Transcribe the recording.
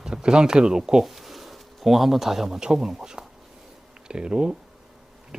자, 그 상태로 놓고 공을 한번 다시 한번 쳐보는 거죠. 그대로.